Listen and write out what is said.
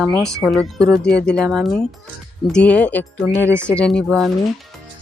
চামচ হলুদ গুঁড়ো দিয়ে দিলাম আমি। দিয়ে একটু নেড়ে চেড়ে নিব আমি।